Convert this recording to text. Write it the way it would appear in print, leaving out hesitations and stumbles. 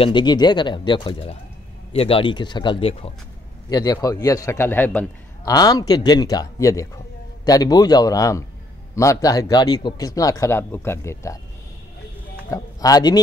गंदगी देख रहे हो, देखो जरा ये गाड़ी की शक्ल देखो, ये देखो, ये शक्ल है बंद आम के दिन का। ये देखो तरबूज और आम मारता है गाड़ी को, कितना ख़राब कर देता है। तब आदमी।